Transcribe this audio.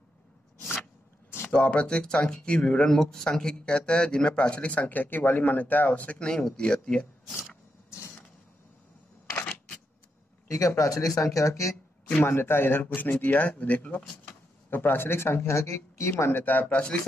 तो अप्राचलिक सांख्यिकी विवरण मुक्त सांख्यिकी कहते हैं, जिनमें प्राचलिक सांख्यिकी वाली मान्यता आवश्यक नहीं होती है। ठीक है, प्राचलिक सांख्यिकी की मान्यता इधर कुछ नहीं दिया है, देख लो। तो प्राचलिक सांख्यिकी की मान्यता है, प्राचलिक।